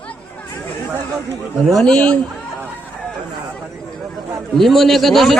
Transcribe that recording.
রনি লিমন একাদশের।